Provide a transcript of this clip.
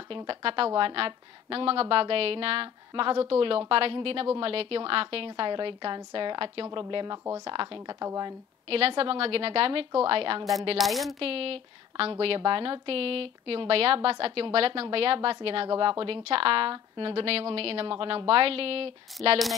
Aking katawan at ng mga bagay na makatutulong para hindi na bumalik yung aking thyroid cancer at yung problema ko sa aking katawan. Ilan sa mga ginagamit ko ay ang dandelion tea, ang guyabano tea, yung bayabas at yung balat ng bayabas, ginagawa ko ding tsaa. Nandun na yung umiinom ako ng barley, lalo na